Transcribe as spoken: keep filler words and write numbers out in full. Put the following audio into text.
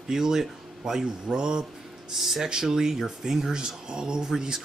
Feel it while you rub sexually your fingers all over these.